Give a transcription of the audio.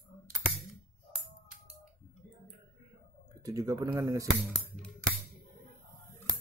Itu juga pun dengan sini.